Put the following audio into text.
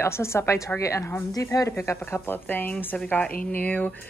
I also stopped by Target and Home Depot to pick up a couple of things. So we got a new